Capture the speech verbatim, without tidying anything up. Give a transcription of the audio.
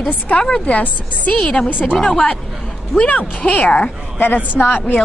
Discovered this seed and we said, you know what? We don't care that it's not really.